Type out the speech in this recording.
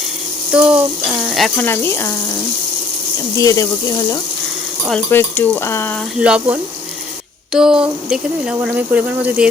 তো এখন আমি দিয়ে দেবো কি হলো অল্প একটু লবণ। তো দেখে নিই, লবণ আমি পরিমাণ মতো দিয়ে।